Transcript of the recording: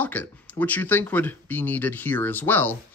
Pocket, which you think would be needed here as well.